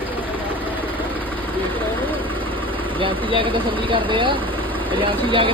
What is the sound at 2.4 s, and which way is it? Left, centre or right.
Speech, centre.